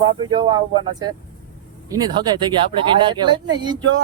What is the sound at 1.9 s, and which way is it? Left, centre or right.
Speech, centre.